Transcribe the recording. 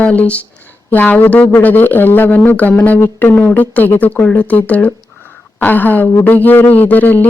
Polish ಯಾವುದೂ ಬಿಡದೆ ಎಲ್ಲವನ್ನೂ ಗಮನವಿಟ್ಟು ನೋಡಿ ತೆಗೆದುಕೊಳ್ಳುತ್ತಿದ್ದಳು. ಆಹಾ, ಹುಡುಗಿಯರು ಇದರಲ್ಲಿ.